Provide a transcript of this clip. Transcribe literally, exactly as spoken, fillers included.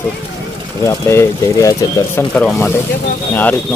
હવે આપણે જઈ રહ્યા છે દર્શન કરવા માટે અને આ રીતનો.